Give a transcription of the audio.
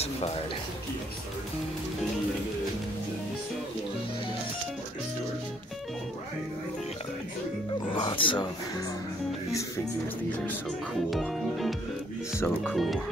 Classified. Lots of these figures. These are so cool. So cool.